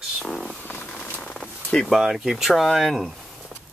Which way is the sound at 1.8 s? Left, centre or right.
Centre.